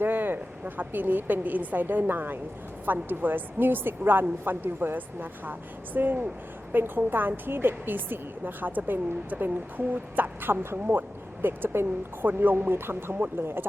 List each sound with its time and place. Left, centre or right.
0.0 s a woman's voice: right